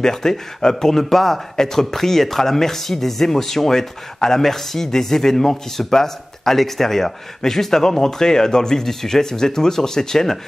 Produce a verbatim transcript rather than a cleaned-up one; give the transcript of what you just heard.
Liberté, pour ne pas être pris, être à la merci des émotions, être à la merci des événements qui se passent à l'extérieur. Mais juste avant de rentrer dans le vif du sujet, si vous êtes nouveau sur cette chaîne,